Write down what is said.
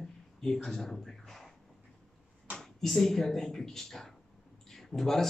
1000 रुपये का। इसे ही कहते हैं क्विक स्टार। दोबारा।